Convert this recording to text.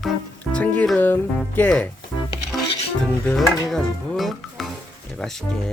참기름, 깨 등등 해가지고 맛있게.